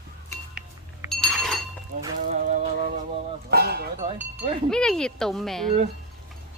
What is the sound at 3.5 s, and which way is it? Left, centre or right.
Cowbell, right.